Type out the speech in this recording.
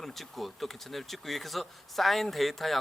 찍고 또 괜찮으면 찍고 이렇게 해서 쌓인 데이터.